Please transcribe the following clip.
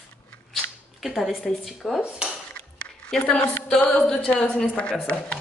¿Qué tal estáis, chicos? Ya estamos todos duchados en esta casa.